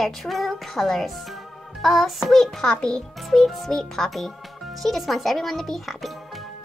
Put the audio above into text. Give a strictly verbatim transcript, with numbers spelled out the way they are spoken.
Their true colors. Oh, sweet Poppy, sweet, sweet Poppy. She just wants everyone to be happy.